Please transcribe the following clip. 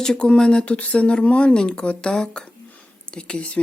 У мене тут все нормальненько, так. Якийсь він.